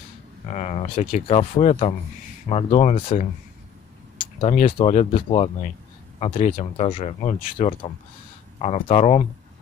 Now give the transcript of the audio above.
Всякие кафе, там, Макдональдсы. Там есть туалет бесплатный на третьем этаже, ну или четвертом. А на втором.